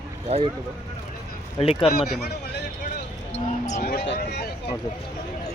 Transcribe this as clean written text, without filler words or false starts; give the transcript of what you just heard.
ಯಾವ ಯೂಟ್ಯೂಬ್? ಹಳ್ಳಿಕಾರ್ ಮಾಧ್ಯಮ. ನೋಡ್ತಾ.